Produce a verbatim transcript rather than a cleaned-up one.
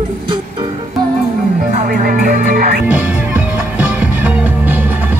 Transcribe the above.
I really need to.